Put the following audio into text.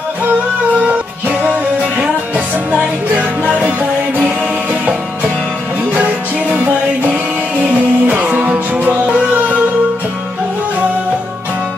Yeah. 離さないなる前に舞い散る前に。